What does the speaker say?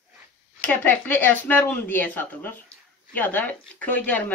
Kepekli esmer un diye satılır. Ya da köy derme.